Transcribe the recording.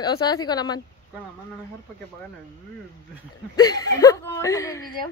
O sea, así con la mano. Con la mano mejor porque pagan el... ¿Cómo va a salir el video?